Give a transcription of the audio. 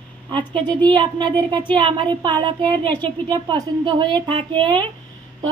আজকে যদি আপনাদের কাছে আমার এই পালকের রেসিপিটা পছন্দ হয়ে থাকে তো।